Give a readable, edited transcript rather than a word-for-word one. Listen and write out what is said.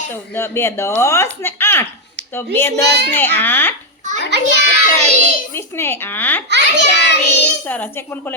તો 2 10 ને 8, તો 2 10 ને 8 28, 20 ને 8 28. સરસ. એક પણ.